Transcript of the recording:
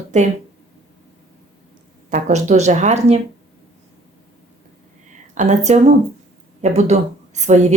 Також дуже гарні. А на цьому я буду свої